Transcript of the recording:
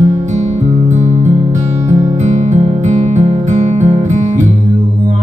If you